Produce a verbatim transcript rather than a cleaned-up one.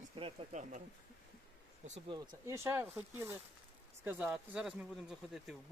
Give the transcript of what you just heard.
Скрита камера. Особливо це. І ще хотіли сказати, зараз ми будемо заходити в